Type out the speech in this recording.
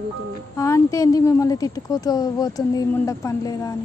Aunty ఏంది మిమ్మల్ని తిట్టుకోతూ పోతుంది, ముండకు పని లేదా అని.